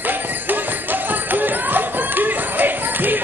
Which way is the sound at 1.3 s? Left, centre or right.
Right.